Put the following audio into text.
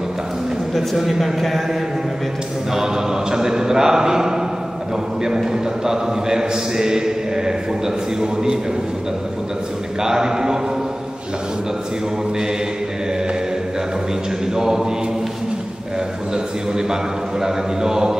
Tante. Fondazioni bancarie non avete provato? No, no, no, ci hanno detto bravi, abbiamo contattato diverse fondazioni, abbiamo fondato la Fondazione Cariplo, la Fondazione della provincia di Lodi, Fondazione Banca Popolare di Lodi.